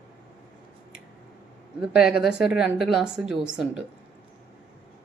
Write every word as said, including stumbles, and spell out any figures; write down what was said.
ഇതിപ്പോൾ ഏകദേശം ഒരു രണ്ട് ഗ്ലാസ് ജ്യൂസ് ഉണ്ട്.